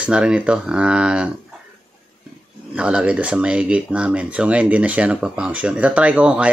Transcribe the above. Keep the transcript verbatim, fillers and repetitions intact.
Na rin ito. Uh, nakalagay doon sa may gate namin. So ngayon hindi na siya nagpa-function. Ita-try ko kung kaya.